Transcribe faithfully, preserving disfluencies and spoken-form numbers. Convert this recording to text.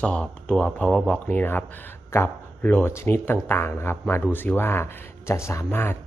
สอบตัว power box นี้นะครับ กับโหลดชนิดต่างๆนะครับ มาดูซิว่าจะสามารถ